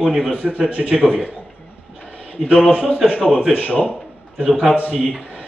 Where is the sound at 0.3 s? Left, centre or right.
Right.